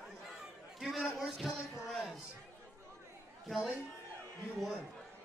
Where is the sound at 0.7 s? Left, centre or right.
Centre.